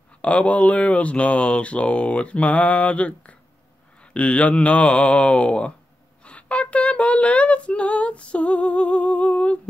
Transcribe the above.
I believe it's not so, it's magic. You know. I can't believe it's not so.